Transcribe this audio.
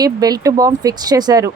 Belt bomb fix చేశారు.